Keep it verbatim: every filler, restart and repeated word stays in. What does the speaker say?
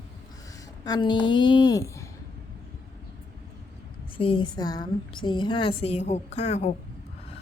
อันนี้ สี่สามสี่ห้าสี่หกห้าหก